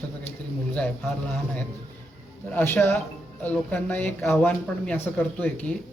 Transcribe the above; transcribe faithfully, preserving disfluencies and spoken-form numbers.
काहीतरी मुलगा आहे, फार लहान आहेत. तर अशा लोकांना एक आव्हान पण मी असं करतोय की.